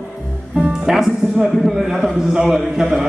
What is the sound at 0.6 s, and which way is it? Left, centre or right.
A man's voice, centre.